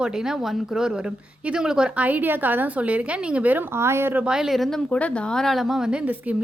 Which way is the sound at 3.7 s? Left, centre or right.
Right.